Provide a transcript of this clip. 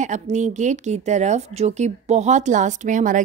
अपनी गेट की तरफ, जो कि बहुत लास्ट में हमारा।